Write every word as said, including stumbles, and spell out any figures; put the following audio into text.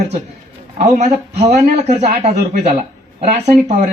खर्च. अहो, माझा फवारण्याला खर्च आठ हजार रुपये झाला, रासायनिक फवारण्या.